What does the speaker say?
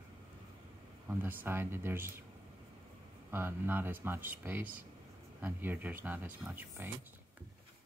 On the side there's not as much space, and here there's not as much space.